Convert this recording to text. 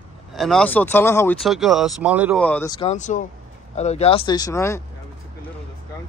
And also tell them how we took a small little descanso at a gas station, right? Yeah, we took a little descanso.